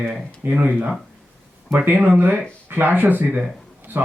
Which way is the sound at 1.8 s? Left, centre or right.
Right.